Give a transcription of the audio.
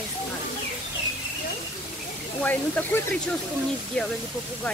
Ой, ну такую прическу мне сделали, попугай.